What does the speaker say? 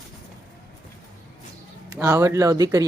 આ વડલાઓ દીકરી.